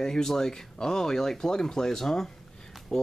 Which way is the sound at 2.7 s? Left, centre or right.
Centre.